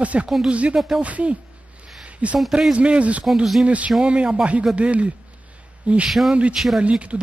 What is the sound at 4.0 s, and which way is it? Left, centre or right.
Speech, right.